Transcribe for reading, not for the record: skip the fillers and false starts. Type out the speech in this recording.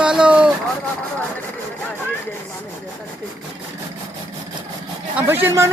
હાલો, આ મશીનમાં.